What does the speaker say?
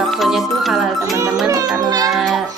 Baksonya tuh halal teman-teman, karena